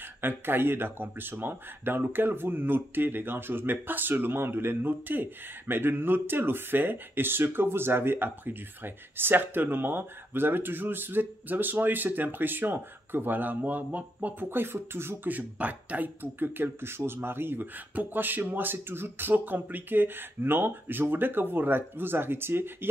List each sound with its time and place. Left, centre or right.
0.2 s speech: right